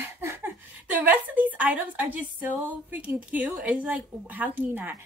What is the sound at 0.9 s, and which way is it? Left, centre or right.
A woman's voice, right.